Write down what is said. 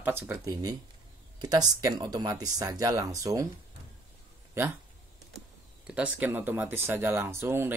Dapat seperti ini. Kita scan otomatis saja langsung ya. Kita scan otomatis saja langsung.